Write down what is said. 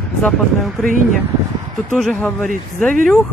В Западной Украине, то тоже говорит: завірюха.